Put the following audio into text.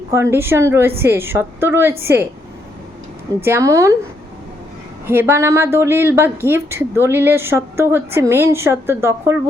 Condition রয়েছে, শর্ত রয়েছে। যেমন হেবানামা দলিল বা গিফট দলিলের শর্ত হচ্ছে মেইন শর্ত দখল।